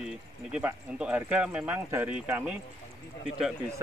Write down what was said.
Niki Pak, untuk harga memang dari kami tidak bisa.